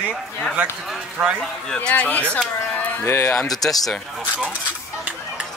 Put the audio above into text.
You'd like to try it? Yeah, he's our. Yeah, I'm the tester.